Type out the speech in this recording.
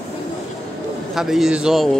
他的意思是说，我。